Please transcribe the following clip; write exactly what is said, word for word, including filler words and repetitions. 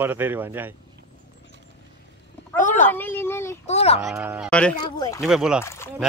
တသေးဒီဝန်ကြိုင် တိုးလာနေလီနေလီတိုးလာ ပါတယ်နိဘဘူလာ။